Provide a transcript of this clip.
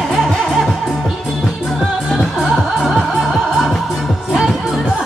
이름이 많아.